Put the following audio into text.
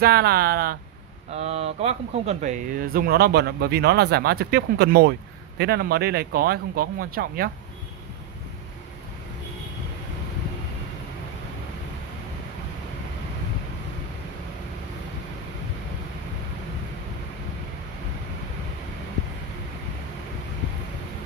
Ra là các bác không cần phải dùng nó đâu, bởi vì nó là giải mã trực tiếp không cần mồi. Thế nên là MD này có hay không có không quan trọng nhá.